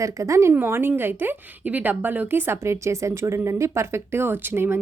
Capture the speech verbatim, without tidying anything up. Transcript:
కదా, నేను మార్నింగ్ అయితే ఇవి డబ్బాలోకి సపరేట్ చేశాను చూడండి, పర్ఫెక్ట్గా వచ్చినాయి.